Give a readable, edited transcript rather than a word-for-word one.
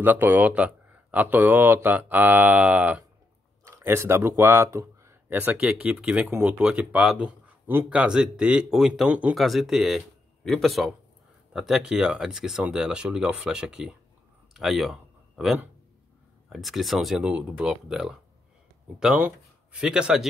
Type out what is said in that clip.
Da Toyota, a Toyota, a SW4. Essa aqui é a equipe que vem com o motor equipado 1KZT ou então 1KZTE. Viu, pessoal? Tá até aqui, ó, a descrição dela. Deixa eu ligar o flash aqui. Aí, ó. Tá vendo? A descriçãozinha do bloco dela. Então, fica essa dica.